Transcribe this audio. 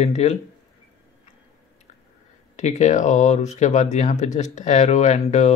ठीक है। और उसके बाद यहाँ पे just arrow and.